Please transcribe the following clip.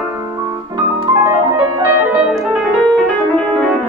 (no speech)